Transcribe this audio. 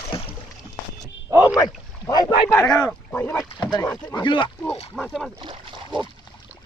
ও মাই ভাই ভাই ভাই ভাই ভাই, মারছে মারছে মারছে।